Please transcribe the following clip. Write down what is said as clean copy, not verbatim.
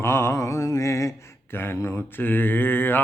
কেন চেয়ে।